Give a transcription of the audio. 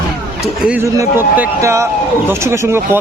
তো এই জন্য প্রত্যেকটা দর্শকের সঙ্গে।